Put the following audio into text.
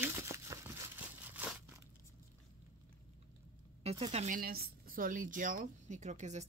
Este también es Solid Gel y creo que es de